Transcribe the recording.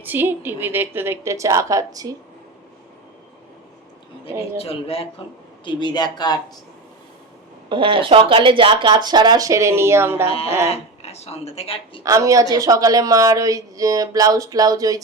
TV দেখতে দেখতে চা খাচ্ছি। আমাদের এই চলবে এখন টিভি দেখা। হ্যাঁ, সকালে যা কাজ সারা সেরে নিই আমরা। হ্যাঁ, আর সন্ধ্যা থেকে আর কি। আমি আজকে সকালে মার ওই ব্লাউজ ট্লাউজ ওই।